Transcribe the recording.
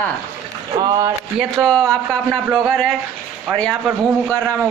और ये तो आपका अपना ब्लॉगर है और यहाँ पर भू भू कर रहा है।